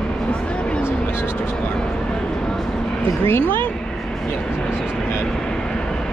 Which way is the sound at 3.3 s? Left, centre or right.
Left.